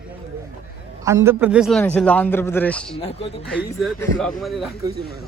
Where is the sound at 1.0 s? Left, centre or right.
Centre.